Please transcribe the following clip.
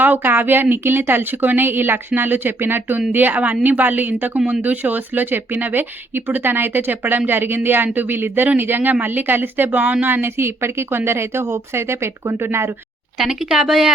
కావ్య నిఖిల్ని తలుచుకొనే ఈ లక్షణాలు చెప్పినట్టుంది, అవన్నీ వాళ్ళు ఇంతకు ముందు షోస్లో చెప్పినవే ఇప్పుడు తనైతే చెప్పడం జరిగింది అంటూ వీళ్ళిద్దరూ నిజంగా మళ్ళీ కలిస్తే బాగుండు అనేసి ఇప్పటికీ కొందరైతే హోప్స్ అయితే పెట్టుకుంటున్నారు. తనకి కాబోయే.